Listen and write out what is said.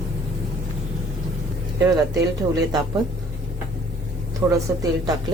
हे बघा, तेल ठेवले तापत, थोडंसं तेल टाकलं.